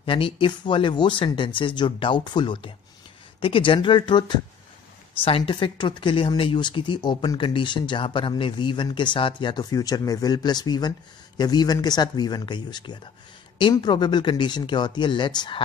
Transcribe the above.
यानी इफ़ वाले वो सेंटेंसेस जो डाउटफुल होते हैं। देखिए, general truth, scientific truth के लिए हमने यूज़ की थी ओपन कंडीशन, जहां पर हमने V1 के साथ या तो फ्यूचर में will plus V1 या V1 के साथ V1 का यूज़ किया था। इम्प्रोबेबल कंडीशन क्या होती है? लेट्स